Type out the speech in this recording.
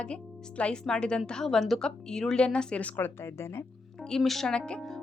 ಹಾಗೆ ಸ್ಲೈಸ್ ಮಾಡಿದಂತಹ 1 ಕಪ್ ಈರುಳ್ಳಿಯನ್ನು ಸೇರಿಸ್ಕೊಳ್ತಾ ಇದ್ದೇನೆ. ಈ ಮಿಶ್ರಣಕ್ಕೆ.